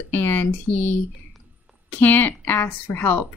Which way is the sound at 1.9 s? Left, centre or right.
Left.